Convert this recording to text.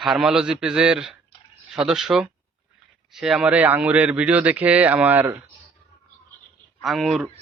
ফার্মালজি পেজের সদস্য। সে আমার এই আঙুরের ভিডিও দেখে আমার আঙুর